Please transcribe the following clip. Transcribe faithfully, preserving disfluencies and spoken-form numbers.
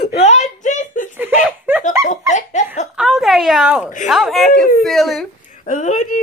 Lord Jesus, take the wheel. Okay, y'all. I'm acting silly. Lord.